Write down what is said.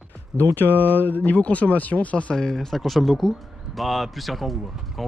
Donc niveau consommation, ça consomme beaucoup? Bah plus qu'un Kangoo.